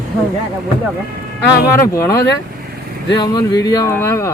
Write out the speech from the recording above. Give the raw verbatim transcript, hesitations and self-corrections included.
આ અમારો ભણો છે, જે અમન વિડીયો અમારા.